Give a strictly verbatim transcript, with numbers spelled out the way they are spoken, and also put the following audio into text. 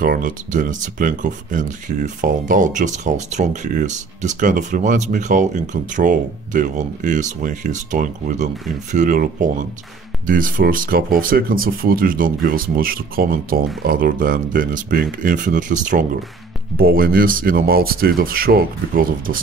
Incarnate Denis Cyplenkov, and he found out just how strong he is. This kind of reminds me how in control Devon is when he's toying with an inferior opponent. These first couple of seconds of footage don't give us much to comment on other than Denis being infinitely stronger. Bowen is in a mild state of shock because of the